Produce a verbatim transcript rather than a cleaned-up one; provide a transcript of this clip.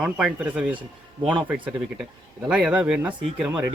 Seven point preservation bonafide certificate இதெல்லாம் எதாவது வேணும்னா சீக்கிரமாக ரெடி.